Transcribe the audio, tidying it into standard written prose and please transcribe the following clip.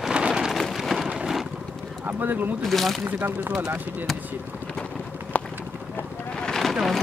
আব্বা দেখলো মুতুডি মাছ নিচে কালকে সকালে 80 টাকা দিয়েছি।